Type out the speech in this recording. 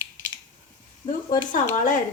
ഇത് ഒരു സവാള.